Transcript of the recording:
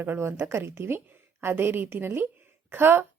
ಅಂತ ಕರಿತೀವಿ. ಅದೇ ರೀತಿಯಲ್ಲಿ ಖ.